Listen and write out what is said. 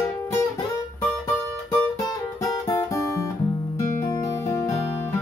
(no speech)